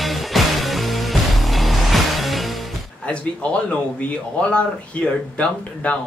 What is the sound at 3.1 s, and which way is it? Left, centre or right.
A man's voice, centre.